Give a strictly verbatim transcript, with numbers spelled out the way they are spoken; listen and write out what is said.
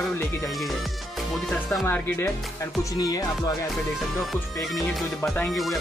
लेके जाइए जाइए। बहुत ही सस्ता मार्केट है एंड कुछ नहीं है, आप लोग आगे यहाँ पे देख सकते हो, कुछ फेक नहीं है, जो बताएंगे वो।